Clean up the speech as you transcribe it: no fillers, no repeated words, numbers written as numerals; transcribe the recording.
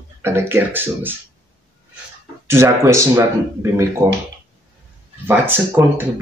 In 'n kerkservice. Toe is daar 'n question wat by my kom. Wat se contribution